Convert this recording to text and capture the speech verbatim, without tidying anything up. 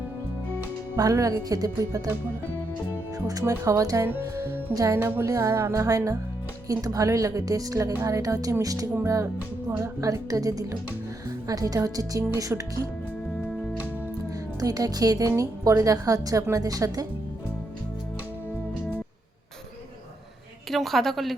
ভালো লাগে খেতে পুঁই পাতার বড়া। সবসময় খাওয়া যায় যায় না বলে আর আনা হয় না, কিন্তু ভালোই লাগে, টেস্ট লাগে। আর এটা হচ্ছে মিষ্টি কুমড়া বড়া, আরেকটা যে দিল। আর এটা হচ্ছে চিংড়ি শুটকি। তো এটা খেয়ে দিয়ে নিই, পরে দেখা হচ্ছে আপনাদের সাথে। কিরকম খাওয়া দাওয়া করলি?